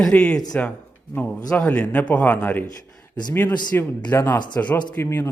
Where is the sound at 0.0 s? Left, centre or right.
Centre.